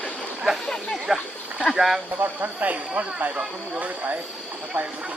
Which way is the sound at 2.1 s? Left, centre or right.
Right.